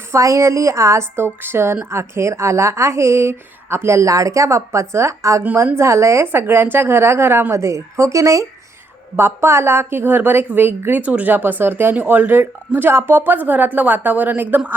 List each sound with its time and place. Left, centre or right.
0.1 s a woman's voice: right
9.1 s a woman's voice: right
11.0 s a woman's voice: right